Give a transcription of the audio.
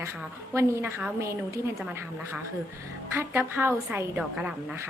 นะคะ วันนี้นะคะเมนูที่เพนจะมาทำนะคะ คือผัดกะเพราใส่ดอกกระหล่ำนะคะ